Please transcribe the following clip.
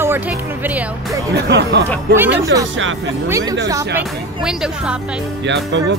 We're taking a video. We're window shopping. We're window shopping. Window shopping. Yeah, but we'll